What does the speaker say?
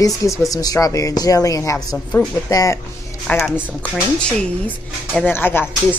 Biscuits with some strawberry jelly and have some fruit with that. I got me some cream cheese, and then I got this.